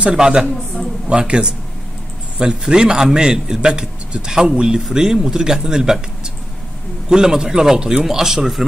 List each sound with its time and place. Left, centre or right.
0.0 s a man's voice: centre